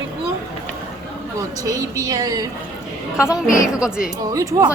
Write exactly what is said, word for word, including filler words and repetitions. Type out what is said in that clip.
그리고 이거 JBL. 가성비 그거지. 어, 이거 좋아.